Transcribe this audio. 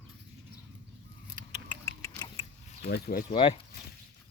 สวยสวยสวย.